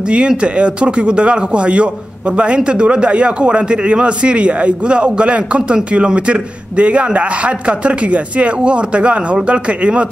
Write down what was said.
Kurdiyiinta ee Turkigu dagaalka ku hayo. Warbaahinta dowladda ayaa ku warantay in ciidamada Siiriya ay gudaha u galeen 50 kilomitir deegaan dhaca xadka Turkiga si ay uga hortagaan howlgalka ciidamada.